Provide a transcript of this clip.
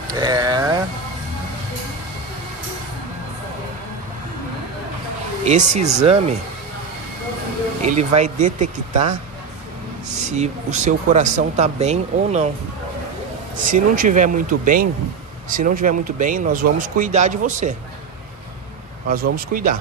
É. Esse exame, ele vai detectar se o seu coração tá bem ou não. Se não tiver muito bem, nós vamos cuidar de você. Nós vamos cuidar.